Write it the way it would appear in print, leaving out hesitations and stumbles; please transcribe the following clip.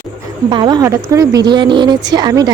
বাবা হঠাৎ করে বিরিয়ানি এনেছে, আমি।